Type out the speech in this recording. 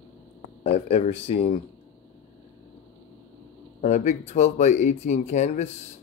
I've ever seen. On a big 12 by 18 canvas.